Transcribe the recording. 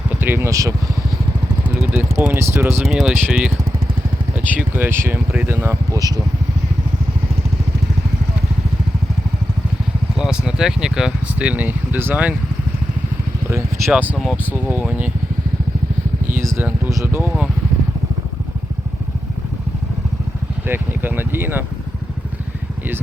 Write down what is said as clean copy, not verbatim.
Потрібно, щоб люди повністю розуміли, що їх очікує, що їм прийде на пошту. Класна техніка, стильний дизайн. При вчасному обслуговуванні їздить дуже довго. Техніка надійна.